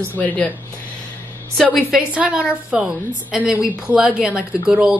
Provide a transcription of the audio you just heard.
Is the way to do it. So we FaceTime on our phones, and then we plug in like the good old